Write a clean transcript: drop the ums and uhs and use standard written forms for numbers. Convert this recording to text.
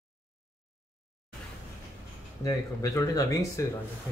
네, 그 메졸리나 윙스라는 제품이.